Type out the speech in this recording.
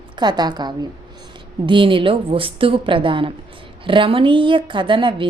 కథాకావ్యం. దీనిలో వస్తువు ప్రధానం. రమణీయ కథన.